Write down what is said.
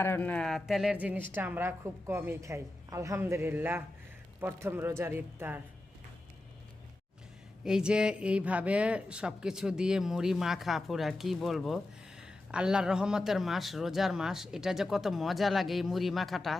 কারণ তেলের জিনিসটা আমরা খুব কমই খাই। আলহামদুলিল্লাহ, প্রথম রোজার ইফতার। এই যে এইভাবে সব কিছু দিয়ে মুড়ি মাখা, পুরা কি বলবো, আল্লাহর রহমতের মাস, রোজার মাস, এটা যে কত মজা লাগে এই মুড়ি মাখাটা।